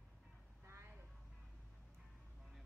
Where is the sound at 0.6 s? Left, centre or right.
Right.